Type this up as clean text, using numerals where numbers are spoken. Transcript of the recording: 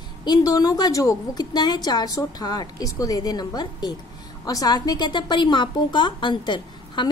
इन दोनों का योग वो कितना है 468, इसको दे दे नंबर 1। और साथ में कहता है परिमापों का अंतर, हमें।